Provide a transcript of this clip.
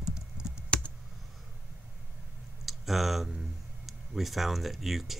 We found that you